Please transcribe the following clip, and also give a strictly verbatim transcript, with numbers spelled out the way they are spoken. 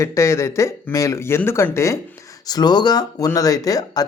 Set అయ్యేదైతే మేలు. ఎందుకంటే స్లోగా ఉన్నదైతే.